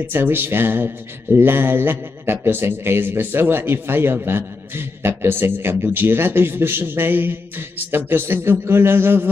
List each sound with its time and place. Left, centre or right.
0.0 s speech: right